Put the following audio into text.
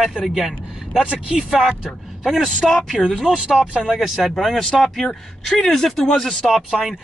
Method again. That's a key factor. So I'm going to stop here. There's no stop sign, like I said, but I'm going to stop here. Treat it as if there was a stop sign.